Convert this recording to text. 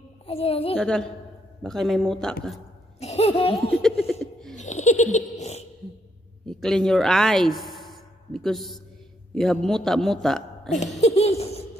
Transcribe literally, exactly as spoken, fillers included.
Dadal, baka may muta ka. You clean your eyes because you have muta muta.